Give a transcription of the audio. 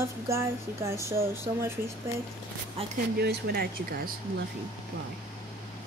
Love you guys. You guys show so much respect. I couldn't do this without you guys. Love you. Bye.